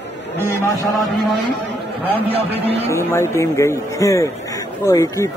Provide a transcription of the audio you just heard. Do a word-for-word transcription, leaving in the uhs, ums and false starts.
जी माशाअल्लाह team I round दी आखिरी team. Team आई, team गई। वो एक ही।